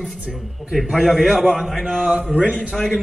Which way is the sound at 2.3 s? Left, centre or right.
Right.